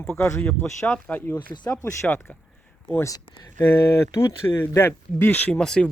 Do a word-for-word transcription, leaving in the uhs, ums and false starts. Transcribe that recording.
Покажу, є площадка, і ось ось ця площадка. Ось. Е, тут, е, де більший масив.